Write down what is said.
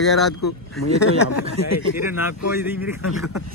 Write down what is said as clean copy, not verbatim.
गया रात को। मुझे तो यहाँ तेरे नाक को ही मेरे कान को।